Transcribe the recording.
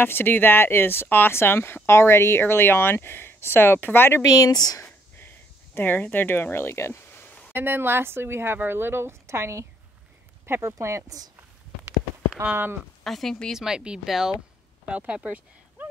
To do that is awesome already early on. So provider beans, they're doing really good. And then lastly, we have our little tiny pepper plants. I think these might be bell peppers. I don't